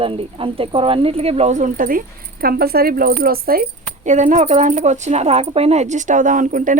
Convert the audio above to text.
అండి, అంతే. కొరవన్నిటికీ బ్లౌజ్ ఉంటుంది, కంపల్సరీ బ్లౌజులు వస్తాయి. ఏదైనా ఒక దాంట్లోకి వచ్చినా రాకపోయినా అడ్జస్ట్ అవుదాం అనుకుంటేనే.